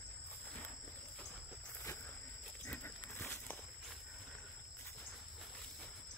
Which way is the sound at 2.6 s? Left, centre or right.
Left.